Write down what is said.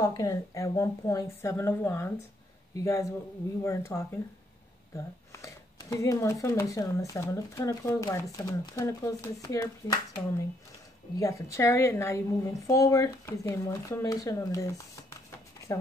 Talking at one point, Seven of Wands. You guys, we weren't talking. Duh. Please get more information on the Seven of Pentacles. Why the Seven of Pentacles is here, please tell me. You got the Chariot, now you're moving forward. Please get more information on this.